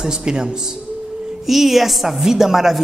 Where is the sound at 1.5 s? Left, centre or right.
Centre.